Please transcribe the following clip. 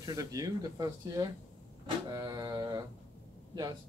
The view the first year. Yes.